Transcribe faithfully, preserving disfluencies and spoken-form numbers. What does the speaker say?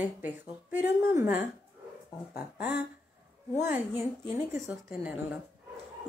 Espejo, pero mamá o papá o alguien tiene que sostenerlo.